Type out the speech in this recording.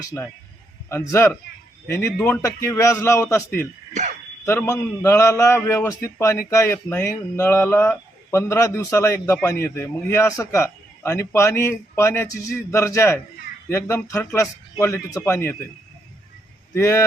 प्रश्न आहे. आणि जर यांनी 2% व्याज लावत असतील तर मग नळाला व्यवस्थित पाणी का येत नाही? नळाला 15 दिवसाला एकदा पाणी येते, मग हे असं का? आणि पाण्याची जी दर्जा आहे, एकदम थर्ड क्लास क्वालिटीचं पाणी येते ते.